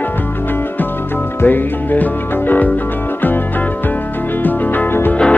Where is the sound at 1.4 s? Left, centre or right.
Left.